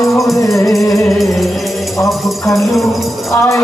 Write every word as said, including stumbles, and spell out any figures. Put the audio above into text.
रे, अब कलयुग।